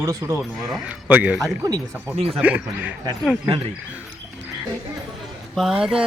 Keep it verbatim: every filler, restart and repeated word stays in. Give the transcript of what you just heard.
சுட சுட ஒன்று வரும். ஓகே ஓகே அதுக்கும் நீங்கள் சப்போர்ட் நீங்கள் சப்போர்ட் பண்ணுங்க. நன்றி. பாத.